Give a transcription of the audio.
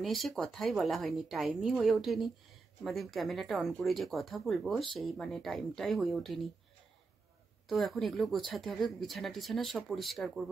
এসে কথাই বলা হয়নি, টাইমই হয়ে ওঠেনি। তোমাদের ক্যামেরাটা অন করে যে কথা বলবো সেই মানে টাইমটাই হয়ে ওঠেনি। তো এখন এগুলো গোছাতে হবে, বিছানা টিছানা সব পরিষ্কার করবো।